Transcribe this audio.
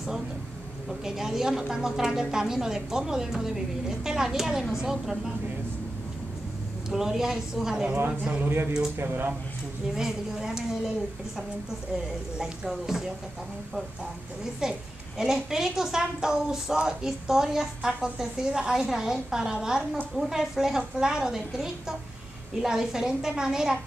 Nosotros, porque ya Dios nos está mostrando el camino de cómo debemos de vivir. Esta es la guía de nosotros, hermano. Gloria a Jesús, aleluya. Alabanza, gloria a Dios, te adoramos, Jesús. Vive Dios, déjame leer el pensamiento, la introducción que está muy importante. Dice, el Espíritu Santo usó historias acontecidas a Israel para darnos un reflejo claro de Cristo y la diferente manera.